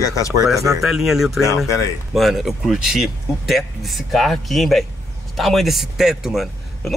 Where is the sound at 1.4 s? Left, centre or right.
Left.